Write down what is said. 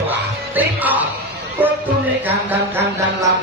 Tim out. Kudune kandang-kandang lan.